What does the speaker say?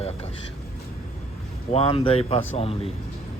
Jakaś. One day pass only.